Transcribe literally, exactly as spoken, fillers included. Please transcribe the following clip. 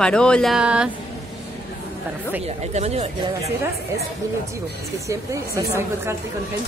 Farolas. Perfecto. Mira, el tamaño de las aceras es diminutivo, es que siempre vas a encontrarte con gente.